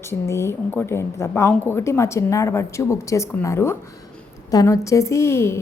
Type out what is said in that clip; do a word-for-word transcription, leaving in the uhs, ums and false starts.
వచ్చింది. ఇంకోటి ఏంటి, ఇంకొకటి మా చిన్న ఆడపడుచు బుక్ చేసుకున్నారు. తను వచ్చేసి.